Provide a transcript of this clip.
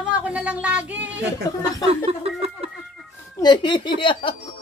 Ako na lang lagi. Nahihiya ako.